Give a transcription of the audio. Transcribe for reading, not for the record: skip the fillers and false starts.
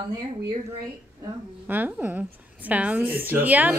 On there, weird, right? Oh, sounds yummy.